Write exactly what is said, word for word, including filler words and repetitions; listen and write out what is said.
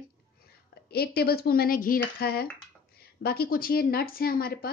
एक टेबलस्पून मैंने घी रखा है। बाकी कुछ ये नट्स हैं हमारे पास।